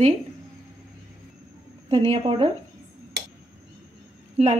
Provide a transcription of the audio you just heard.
धनिया पाउडर, लाल।